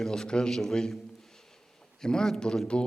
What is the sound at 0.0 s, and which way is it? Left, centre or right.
Speech, centre.